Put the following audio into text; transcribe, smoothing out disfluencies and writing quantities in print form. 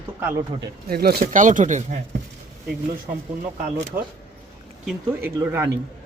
তো কালো ঠোঁটের। এগুলো হচ্ছে কালো ঠোঁটের। হ্যাঁ, এগুলো সম্পূর্ণ কালো ঠোঁট, কিন্তু এগুলো রানিং।